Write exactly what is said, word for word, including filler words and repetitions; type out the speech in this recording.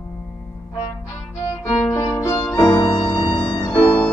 (no speech)